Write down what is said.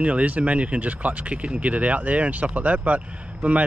Is. The manual can just clutch kick it and get it out there and stuff like that. But my mate